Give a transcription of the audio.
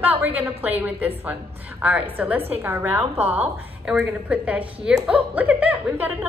But we're gonna play with this one. All right, so let's take our round ball and we're gonna put that here. Oh, look at that. We've got another.